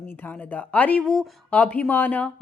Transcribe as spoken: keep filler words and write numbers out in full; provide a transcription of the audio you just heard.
ಸಂವಿಧಾನದ ಅರಿವು, ಅಭಿಮಾನ.